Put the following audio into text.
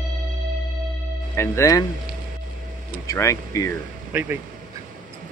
And then we drank beer. Wait, wait.